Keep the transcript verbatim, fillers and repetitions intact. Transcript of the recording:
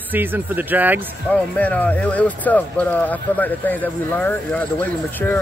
Season for the Jags? Oh man, uh, it, it was tough, but uh, I feel like the things that we learned, you know, the way we mature.